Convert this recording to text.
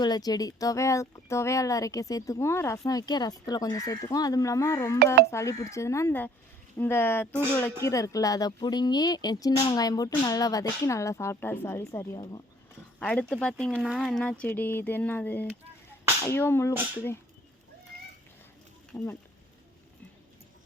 செடி துவையால் அரைக்க சேர்த்துக்குவோம், ரசம் வைக்க ரசத்தில் கொஞ்சம் சேர்த்துக்குவோம். அதுவும் இல்லாமல் ரொம்ப சளி பிடிச்சதுன்னா இந்த இந்த தூதுவளை கீரை இருக்குல்ல, அதை பிடுங்கி சின்ன வெங்காயம் போட்டு நல்லா வதக்கி நல்லா சாப்பிட்டா சளி சரியாகும். அடுத்து பார்த்திங்கன்னா என்ன செடி இது, என்னது? ஐயோ முள் குத்துதே. ஆமாம்.